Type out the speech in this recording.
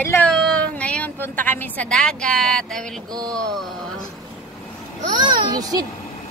Hello! Ngayon punta kami sa dagat. I will go. You sit.